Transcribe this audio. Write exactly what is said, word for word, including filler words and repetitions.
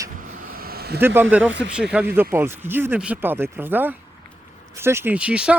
Gdy banderowcy przyjechali do Polski. Dziwny przypadek, prawda? Wcześniej cisza,